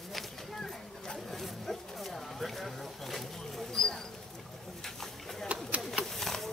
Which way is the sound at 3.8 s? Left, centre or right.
Centre.